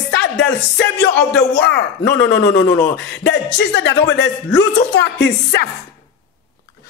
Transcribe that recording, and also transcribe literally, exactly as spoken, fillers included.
The savior of the world. No, no, no, no, no, no, no. The Jesus that over there, Lucifer himself.